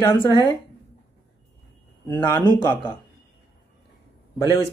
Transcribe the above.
Answer है नानू काका। भले वो।